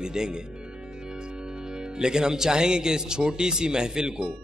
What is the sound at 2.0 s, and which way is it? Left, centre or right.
A man's voice, centre.